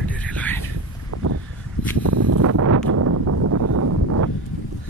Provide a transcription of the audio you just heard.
Erilainen.